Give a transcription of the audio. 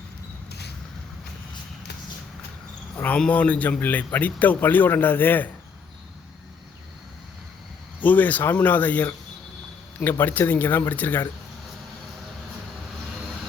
ராமானுஜம் பிள்ளை படித்த பள்ளிக்கூடண்டாதே. உவே சாமிநாத ஐயர் இங்கே படித்தது, இங்கே தான் படிச்சிருக்காரு.